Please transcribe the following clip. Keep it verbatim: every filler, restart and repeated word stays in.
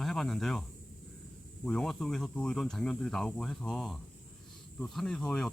해봤는데요. 뭐 영화 속에서도 이런 장면들이 나오고 해서 또 산에서의.